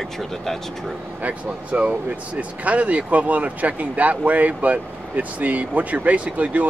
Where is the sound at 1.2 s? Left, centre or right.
Right.